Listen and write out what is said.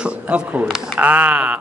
Of course. Ah.